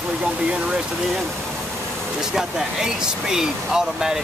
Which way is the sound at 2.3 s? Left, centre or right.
Centre.